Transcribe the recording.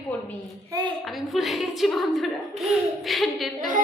পরবি। আমি ভুলে গেছি বন্ধুরা, প্যান্টের।